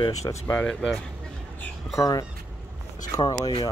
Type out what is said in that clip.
Fish, that's about it though. The current is currently